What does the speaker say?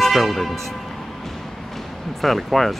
Buildings. Fairly quiet.